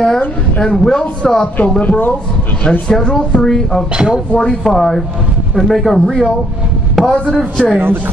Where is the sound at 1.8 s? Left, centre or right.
Left.